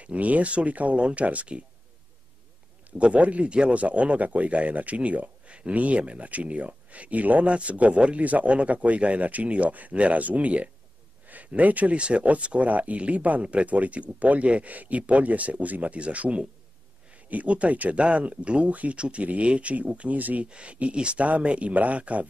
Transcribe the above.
Nijesu li kao lončarski? Govori li djelo za onoga koji ga je načinio? Nije me načinio. I lonac govori li za onoga koji ga je načinio? Ne razumije. Neće li se odskora i Liban pretvoriti u polje i polje se uzimati za šumu? I u taj će dan gluhi čuti riječi u knjizi i iz tame i mraka.